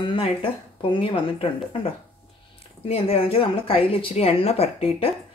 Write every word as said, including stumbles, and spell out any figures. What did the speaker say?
നന്നായിട്ട് പൊങ്ങി വന്നിട്ടുണ്ട് കണ്ടോ. ഇനി എന്താണെന്ന് വെച്ചാൽ നമ്മൾ കയ്യിൽ ഇച്ചിരി എണ്ണ പുരട്ടിയിട്ട്.